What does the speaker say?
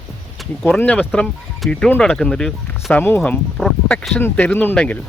ഈ കുറഞ്ഞ വസ്ത്രം ഇട്ടുകൊണ്ട് നടക്കുന്നൊരു സമൂഹം പ്രൊട്ടക്ഷൻ തരുന്നുണ്ടെങ്കിൽ.